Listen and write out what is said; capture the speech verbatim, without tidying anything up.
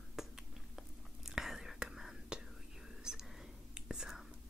I highly recommend to use some.